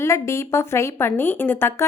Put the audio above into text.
நல்லா டீப்பாக ஃப்ரை பண்ணி இந்த தக்காளி.